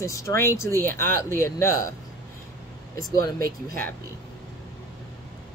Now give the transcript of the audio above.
And strangely and oddly enough, it's going to make you happy.